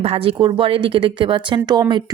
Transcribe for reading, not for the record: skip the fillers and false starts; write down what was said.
ভাজি করবো। আর এদিকে দেখতে পাচ্ছেন টমেটো।